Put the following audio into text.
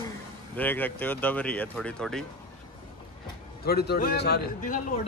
देख सकते हो दब रही है थोड़ी थोड़ी। थोड़ी थोड़ी सारी।